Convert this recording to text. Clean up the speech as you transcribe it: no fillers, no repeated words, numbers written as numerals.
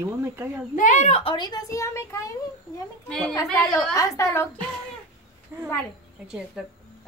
Y vos me caías bien. Pero ahorita sí ya me cae bien, ya me cae bien. Hasta lo quiero ya. Vale.